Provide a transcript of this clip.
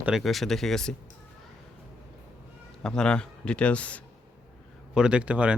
তারিখে এসে দেখে গেছি। আপনারা ডিটেলস পরে দেখতে পারেন।